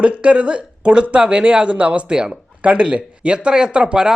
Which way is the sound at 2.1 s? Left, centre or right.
Right.